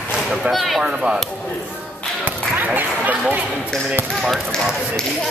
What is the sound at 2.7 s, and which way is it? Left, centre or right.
Speech, right.